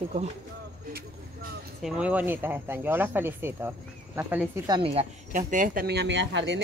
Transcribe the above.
Sí, muy bonitas están. Yo las felicito. Las felicito, amigas. Y a ustedes también, amigas jardineras.